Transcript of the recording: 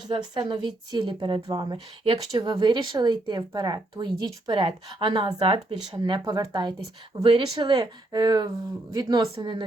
За все, нові цілі перед вами. Якщо ви вирішили йти вперед, то йдіть вперед, а назад більше не повертайтесь. Вирішили відносини.